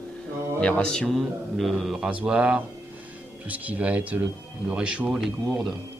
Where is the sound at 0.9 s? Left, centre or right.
Centre.